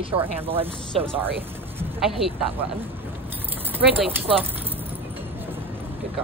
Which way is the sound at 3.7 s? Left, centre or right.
Centre.